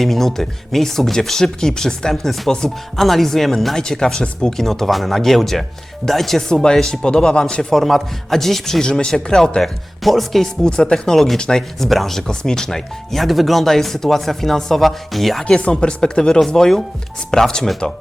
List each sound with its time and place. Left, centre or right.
0.0 s a man's voice: centre
3.0 s speech: centre
6.5 s a man's voice: centre
8.8 s a man's voice: centre
10.7 s a man's voice: centre
15.6 s a man's voice: centre